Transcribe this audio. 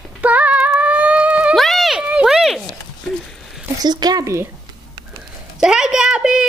Bye! Wait, wait! This is Gabby. Say hi, Gabby!